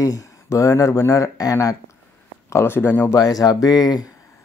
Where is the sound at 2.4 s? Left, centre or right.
Left.